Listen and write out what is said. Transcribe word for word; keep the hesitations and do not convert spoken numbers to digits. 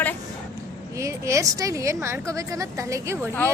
Hair style ಏನ್ ಮಾಡ್ಕೋಬೇಕನ್ನೋ ತಲೆಗೆ ಒಳ್ಳೆ.